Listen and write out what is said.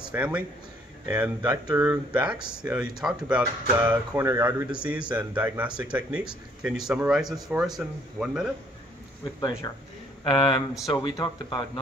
Family. And Dr. Backx, you talked about coronary artery disease and diagnostic techniques. Can you summarize this for us in 1 minute? With pleasure. So we talked about